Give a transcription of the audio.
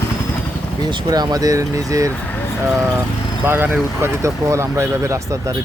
বিশেষ করে আমাদের নিজের বাগানের উৎপাদিত ফল আমরা এভাবে রাস্তার ধারে।